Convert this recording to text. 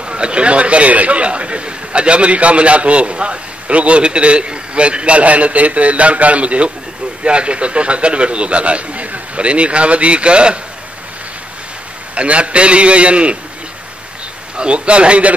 اڇو منهن ڪري رهي آ. اڄ آمريڪا منجهان ٿو رڳو هتڙي ڳالهائي نه ته هتڙي لاڙڪاڻي منجهه ڏيان چو ته توسان گڏ ويٺو ٿو ڳالهائي، پر انهي کان وڌيڪ اڃا ٽيلي ويزن اهو ڳالهائيندڙ.